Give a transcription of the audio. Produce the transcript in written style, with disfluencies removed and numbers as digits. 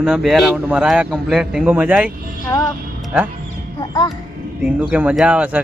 બે round મરાયા complete. Tingu, મજા આવી? હા. ટીંગુ કે મજા આવે છે.